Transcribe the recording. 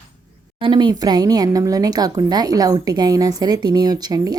మనం ఈ ఫ్రైని అన్నంలోనే కాకుండా ఇలా ఉట్టిగా అయినా సరే తినేయొచ్చండి.